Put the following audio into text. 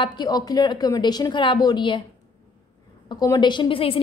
आपकी ocular accommodation ख़राब हो रही है, अकोमोडेशन भी सही से।